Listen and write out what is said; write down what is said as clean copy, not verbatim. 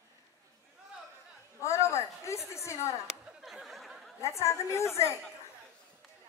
बरोबर, तीच ती Sinora. Let's have the music.